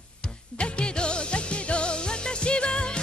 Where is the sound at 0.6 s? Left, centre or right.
Left.